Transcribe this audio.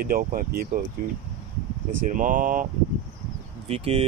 Dan kwin pie partou. Me selman, vi ki